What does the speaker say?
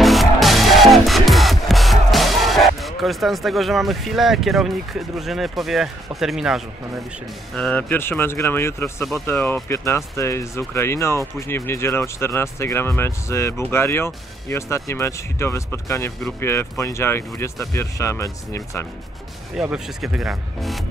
Korzystając z tego, że mamy chwilę, kierownik drużyny powie o terminarzu na najbliższe dni. Pierwszy mecz gramy jutro w sobotę o 15 z Ukrainą, później w niedzielę o 14 gramy mecz z Bułgarią i ostatni mecz, hitowe spotkanie w grupie w poniedziałek 21 mecz z Niemcami. I oby wszystkie wygrane.